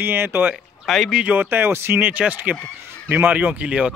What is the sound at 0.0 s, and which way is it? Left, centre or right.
Speech, right.